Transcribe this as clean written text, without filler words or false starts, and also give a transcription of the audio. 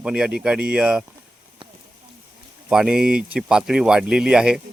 पण या ठिकाणी पाणीची पातळी वाढलेली आहे.